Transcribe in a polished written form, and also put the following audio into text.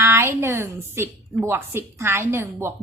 าย 1 10 บวก 10 ท้าย 1 บวก